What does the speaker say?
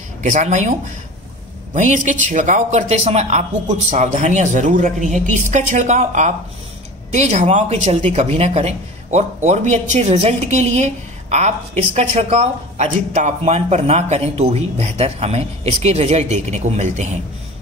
किसान भाइयों, वहीं इसके छिड़काव करते समय आपको कुछ सावधानियां जरूर रखनी है कि इसका छिड़काव आप तेज हवाओं के चलते कभी ना करें और भी अच्छे रिजल्ट के लिए आप इसका छिड़काव अधिक तापमान पर ना करें तो भी बेहतर हमें इसके रिजल्ट देखने को मिलते हैं।